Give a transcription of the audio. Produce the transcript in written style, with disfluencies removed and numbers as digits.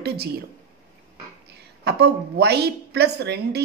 To 0. அப்போ Y plus ரெண்டு.